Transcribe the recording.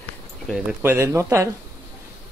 Ustedes pueden notar.